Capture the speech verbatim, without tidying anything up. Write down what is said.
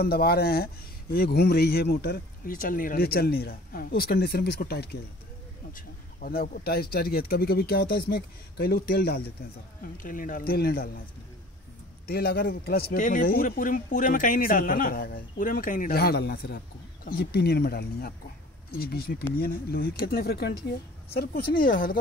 दबा रहे हैं, ये घूम रही है मोटर, ये चल नहीं रहा, ये चल नहीं रहा, हाँ। उस कंडीशन में इसको टाइट किया जाता है। अच्छा। और ना टाइट टाइट किया, कभी कभी क्या होता है इसमें कई लोग तेल डाल देते हैं सर। तेल नहीं डालना, तेल नहीं डालना इसमें। तेल अगर क्लच प्लेट में गई तेल ये पूरे पूरे पूरे में कहीं नहीं डालना ना, पूरे में कहीं नहीं डालना। यहाँ डालना सर आपको, ये पिनियन में डालनी है आपको, ये बीच में पिनियन है लोहे की। कितने फ्रिक्वेंटली है सर? कुछ नहीं है, हल्का।